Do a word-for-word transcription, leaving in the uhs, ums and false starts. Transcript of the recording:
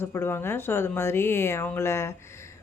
ஆசைப்படுவாங்க. ஸோ அது மாதிரி அவங்கள.